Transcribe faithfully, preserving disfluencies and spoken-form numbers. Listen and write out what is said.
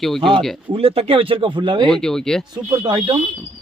Okay okay okay. உள்ள தக்க வச்சிருக்கோம் ஃபுல்லாவே. Okay okay. Super item.